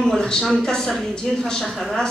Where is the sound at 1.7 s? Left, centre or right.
Centre.